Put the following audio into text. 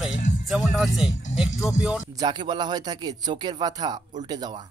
যেমনটা হচ্ছে একট্রোপিয়ন, যাকে বলা হয়ে থাকে চোখের পাতা উল্টে যাওয়া।